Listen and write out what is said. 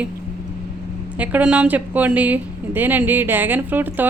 ఎక్కడున్నాం చెప్పుకోండి. ఇదేనండి డ్రాగన్ ఫ్రూట్ తోట.